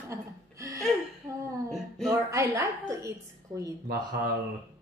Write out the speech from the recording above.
Or I like to eat squid. Mahal.